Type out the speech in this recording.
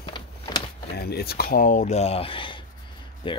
And it's called the